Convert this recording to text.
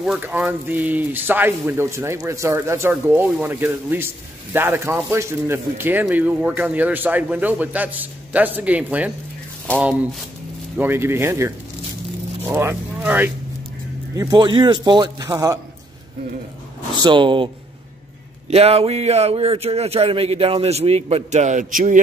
Work on the side window tonight. That's our goal. We want to get at least that accomplished, and if we can, maybe we'll work on the other side window. But that's the game plan. You want me to give you a hand here? Hold on. All right. You pull it. You just pull it. So, yeah, we were going to try to make it down this week, but Chewy